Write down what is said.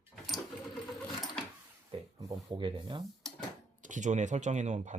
네, 한번 보게 되면 기존에 설정해 놓은